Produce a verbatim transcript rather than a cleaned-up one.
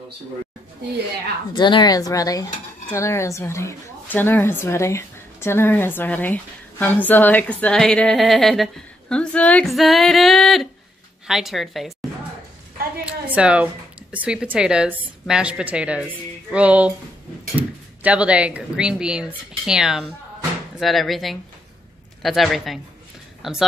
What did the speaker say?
Yeah. Dinner is ready. Dinner is ready. Dinner is ready. Dinner is ready. I'm so excited. I'm so excited. Hi, turd face. So, sweet potatoes, mashed potatoes, roll, deviled egg, green beans, ham. Is that everything? That's everything. I'm so